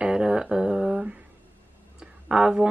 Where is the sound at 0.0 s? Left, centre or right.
Centre.